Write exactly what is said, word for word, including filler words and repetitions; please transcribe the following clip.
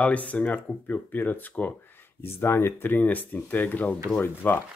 Da li sam ja kupio piratsko izdanje trinaest Integral broj dva?